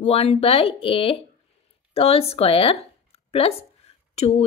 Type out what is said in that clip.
1 by a whole square plus 2.